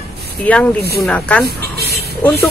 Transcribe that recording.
yang digunakan untuk